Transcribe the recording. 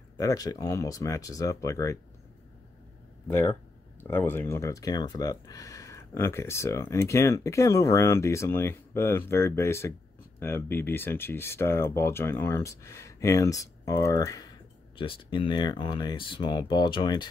That actually almost matches up, like right there. I wasn't even looking at the camera for that. Okay, so, and it can move around decently, but very basic BB Senshi style ball joint arms. Hands are just in there on a small ball joint.